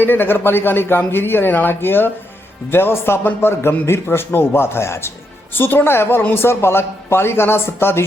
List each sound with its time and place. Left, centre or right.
0.0 s a man's voice: left